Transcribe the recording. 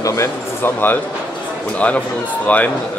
Fundament und Zusammenhalt. Und einer von uns dreien